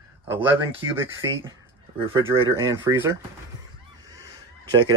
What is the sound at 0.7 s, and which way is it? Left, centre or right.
Speech, centre.